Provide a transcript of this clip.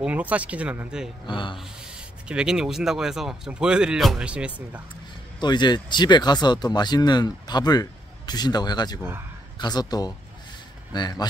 몸을 혹사시키진 않는데 특히 매기님 오신다고 해서 좀 보여드리려고 열심히 했습니다. 또 이제 집에 가서 또 맛있는 밥을 주신다고 해가지고 가서 또 네,